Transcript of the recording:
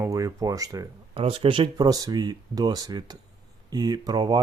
Новою поштою. Розкажіть про свій досвід і про